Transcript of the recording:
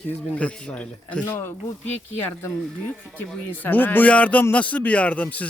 200-1400 aile. No, bu pek yardım büük ki bu insana. Bu yardım nasıl bir yardım size?